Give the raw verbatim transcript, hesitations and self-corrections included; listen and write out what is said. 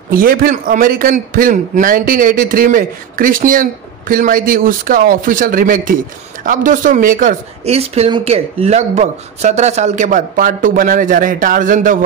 ये film American film nineteen eighty three में Christian film आई थी, उसका ऑफिशियल रीमेक थी। अब दोस्तों मेकर्स इस फिल्म के लगभग सत्रह साल के बाद पार्ट टू बनाने जा रहे हैं, टार्जन the.